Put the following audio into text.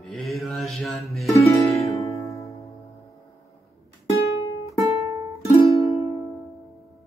Janeiro a janeiro.